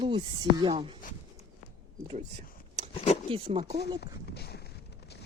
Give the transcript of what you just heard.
Лусія, друзі. Такий смаколик.